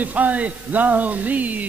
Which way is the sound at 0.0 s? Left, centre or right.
Right.